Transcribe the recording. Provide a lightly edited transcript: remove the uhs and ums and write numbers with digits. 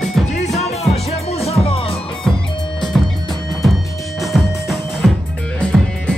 Kî zava, Şêxmûs zava.